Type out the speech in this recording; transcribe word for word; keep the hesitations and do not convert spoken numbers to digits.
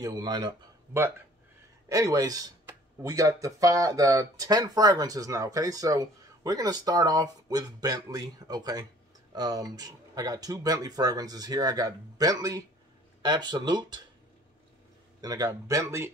Lineup. But anyways, we got the five, the ten fragrances now. Okay, so we're gonna start off with Bentley. Okay, um, I got two Bentley fragrances here. I got Bentley Absolute, then I got Bentley.